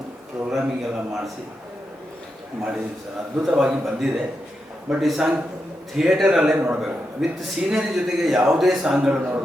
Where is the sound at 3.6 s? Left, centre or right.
Centre.